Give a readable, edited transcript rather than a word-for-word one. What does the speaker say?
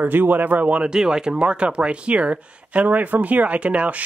Or do whatever I want to do. I can mark up right here, and right from here I can now